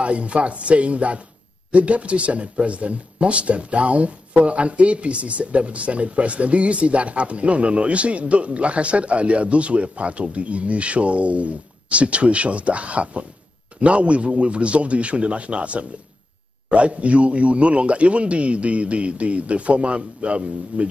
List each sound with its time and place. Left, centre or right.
0.0 s speech: right